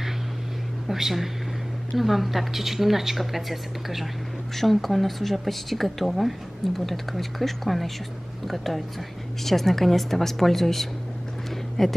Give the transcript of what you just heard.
В общем, ну вам так, чуть-чуть немножечко процесса покажу. Пшенка у нас уже почти готова. Не буду открывать крышку, она еще готовится. Сейчас наконец-то воспользуюсь этой.